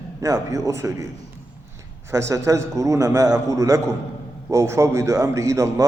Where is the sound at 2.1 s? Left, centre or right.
Right.